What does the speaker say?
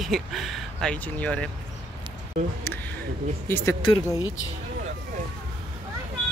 Aici în Iore. Este târg aici.